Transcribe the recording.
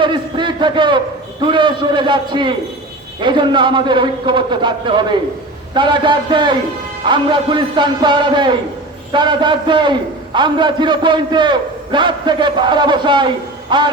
Spirit থেকে দূরে সরে যাচ্ছি। এই জন্য আমাদের ঐক্যবদ্ধ থাকতে হবে। তারা ডাক দেয়, আমরা গুলিস্তান পাহারা দেই। তারা ডাক দেয়, আমরা জিরো পয়েন্টে রাত থেকে পাহারা বসাই। আর